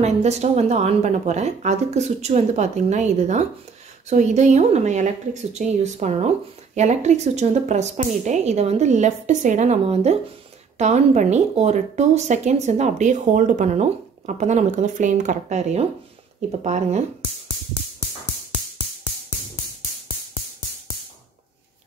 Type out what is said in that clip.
நான் இந்த ஸ்டவ் வந்து ஆன் பண்ண போகிறேன். அதுக்கு சுவிட்ச் வந்து பார்த்திங்கன்னா இதுதான். ஸோ இதையும் நம்ம எலக்ட்ரிக் சுவிட்சையும் யூஸ் பண்ணணும். எலக்ட்ரிக் சுவிட்ச் வந்து ப்ரெஸ் பண்ணிவிட்டு இதை வந்து லெஃப்ட் சைடாக நம்ம வந்து டர்ன் பண்ணி ஒரு 2 செகண்ட்ஸ் வந்து அப்படியே ஹோல்டு பண்ணணும். அப்போ தான் நம்மளுக்கு வந்து ஃப்ளேம் கரெக்டாக எரியும். இப்போ பாருங்கள்.